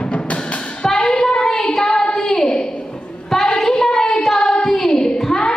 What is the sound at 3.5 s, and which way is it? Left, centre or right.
Child singing, left.